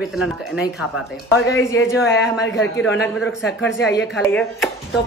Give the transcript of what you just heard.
इतना नहीं खा पाते। और गाइस ये जो है हमारे घर की रौनक, मतलब सखर से आई है, खा ली है। तो।